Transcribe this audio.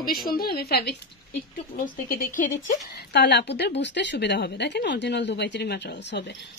খুবই সুন্দর। আমি ফ্যাব্রিক একটু ক্লোজ থেকে দেখিয়ে দিচ্ছি, তাহলে আপুদের বুঝতে সুবিধা হবে। দেখেন, original Dubai cherry materials হবে।